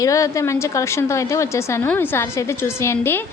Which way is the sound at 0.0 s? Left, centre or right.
Centre.